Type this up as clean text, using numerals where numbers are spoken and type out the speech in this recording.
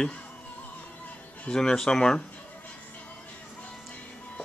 He's in there somewhere.